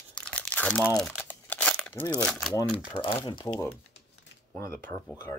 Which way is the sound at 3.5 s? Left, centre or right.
Centre.